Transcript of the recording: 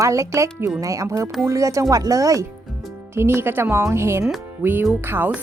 บ้านเล็กๆ อยู่ในอำเภอภูเรือจังหวัดเลย ที่นี่ก็จะมองเห็นวิวเขา